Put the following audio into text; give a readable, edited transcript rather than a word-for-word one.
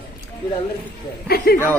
వీళ్ళందరికీ.